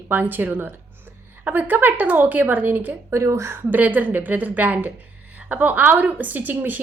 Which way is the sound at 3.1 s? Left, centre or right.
Right.